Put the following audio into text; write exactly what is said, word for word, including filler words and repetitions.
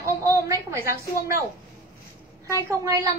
Ôm ôm đấy, không phải dáng suông đâu. hai không hai lăm.